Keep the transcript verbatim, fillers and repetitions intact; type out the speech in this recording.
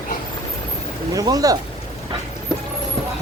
নির্মল দা।